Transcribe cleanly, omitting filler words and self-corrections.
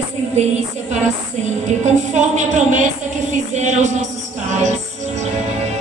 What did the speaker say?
Descendência para sempre, conforme a promessa que fizera aos nossos pais.